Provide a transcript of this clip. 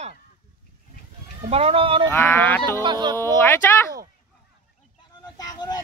Aduh, ayo cah.